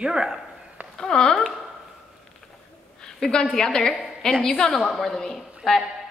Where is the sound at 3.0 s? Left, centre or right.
Centre.